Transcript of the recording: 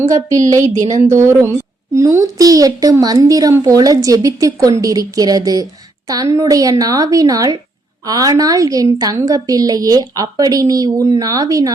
தங்கப்பிள்ளை தினந்தோறும் 108 மந்திரம் போல ஜெபித்துக் கொண்டிருக்கிறது தன்னுடைய நாவினால். ஆனால் என் தங்க பிள்ளையே, அப்படி நீ உன் நாவினால்.